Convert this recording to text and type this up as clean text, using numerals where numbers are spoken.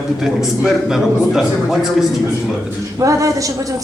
Бути експертна робота громадськості і влади. Ви гадаєте, що потім